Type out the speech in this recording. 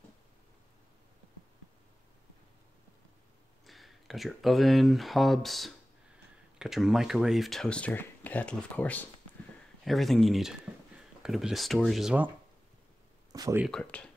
Got your oven, hobs, got your microwave, toaster, kettle, of course. Everything you need. Got a bit of storage as well. Fully equipped.